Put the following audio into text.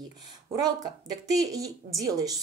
Уралка, так ты и делаешь.